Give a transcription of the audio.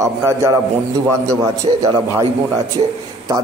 আপনার যারা বন্ধু বান্ধব আছে, যারা ভাই বোন আছে, তাদের।